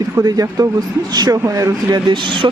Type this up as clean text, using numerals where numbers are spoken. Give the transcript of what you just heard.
Підходить автобус, нічого не розглядиш, що.